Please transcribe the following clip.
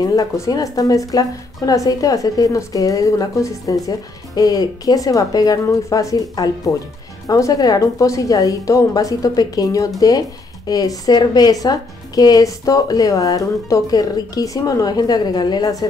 En la cocina esta mezcla con aceite va a hacer que nos quede de una consistencia que se va a pegar muy fácil al pollo. Vamos a agregar un pocilladito, un vasito pequeño de cerveza, que esto le va a dar un toque riquísimo. No dejen de agregarle la cerveza.